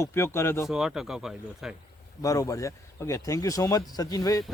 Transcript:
ઉપયોગ કરે તો? 100% ફાયદો થાય. બરોબર છે. Okay, thank you so much, Sachinbhai.